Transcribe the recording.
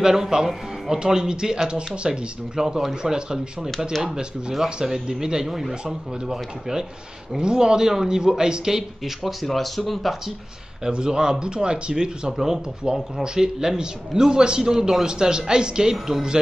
Ballons, pardon, en temps limité, attention ça glisse. Donc là encore une fois la traduction n'est pas terrible parce que vous allez voir que ça va être des médaillons, il me semble qu'on va devoir récupérer. Donc vous vous rendez dans le niveau Icescape et je crois que c'est dans la seconde partie, vous aurez un bouton à activer tout simplement pour pouvoir enclencher la mission. Nous voici donc dans le stage Icescape, donc vous allez